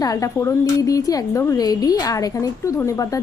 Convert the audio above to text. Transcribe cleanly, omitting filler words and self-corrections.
ডালটা ফোড়ন দিয়ে দিয়েছি, একদম রেডি। আর এখানে একটু ধনেপাতা।